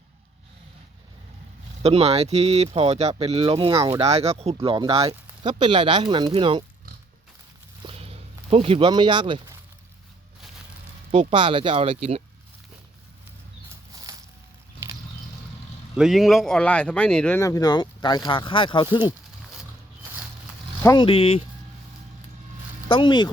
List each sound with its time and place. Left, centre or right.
1.8 s speech: right
7.9 s a sound: right
11.1 s speech: right
14.1 s a sound: centre
16.0 s speech: centre
20.8 s speech: centre
22.9 s speech: centre